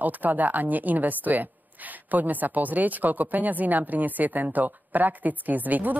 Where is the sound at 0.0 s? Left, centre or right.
Right.